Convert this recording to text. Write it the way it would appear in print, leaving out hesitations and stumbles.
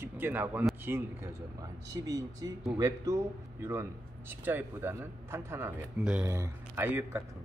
깊게 나거나 긴, 그죠. 한 12인치 웹도 이런 십자 웹보다는 탄탄한 웹, 네. 아이웹 같은.